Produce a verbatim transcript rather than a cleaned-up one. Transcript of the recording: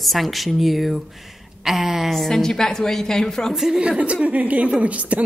Sanction you and send you back to where you came from. Where you came from, which is